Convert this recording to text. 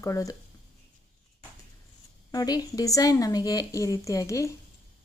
ನೋಡಿ, ಡಿಸೈನ್ ನಮಗೆ ಈ ರೀತಿಯಾಗಿ.